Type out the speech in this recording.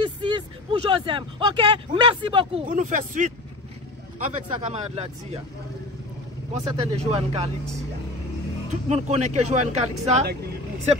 Jistis pou Josem, ok, merci beaucoup. Pou nou fè swit avèk sa kamarad la di a, konsène Johanne Calix. Tout moun konnen ke Johanne Calix sa, se.